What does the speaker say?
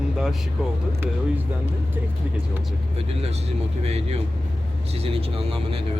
Daha şık oldu. O yüzden de keyifli bir gece olacak. Ödüller sizi motive ediyor mu? Sizin için anlamı nedir?